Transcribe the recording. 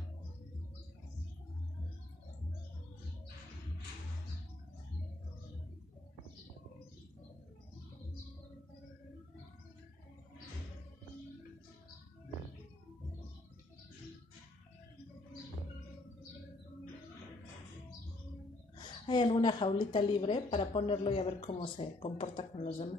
¿Hay alguna jaulita libre para ponerlo y a ver cómo se comporta con los demás?